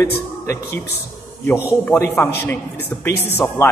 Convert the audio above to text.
That keeps your whole body functioning. It is the basis of life.